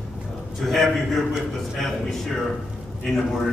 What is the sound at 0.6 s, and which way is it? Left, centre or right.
Speech, centre.